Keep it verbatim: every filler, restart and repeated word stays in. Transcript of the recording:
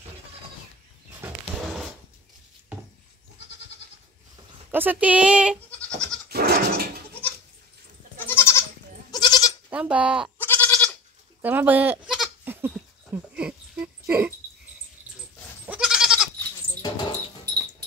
Kosoti. Tamba. Tama ba?